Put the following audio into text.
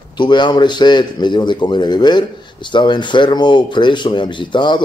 Tuve hambre y sed, me dieron de comer y beber. Estaba enfermo, preso, me han visitado.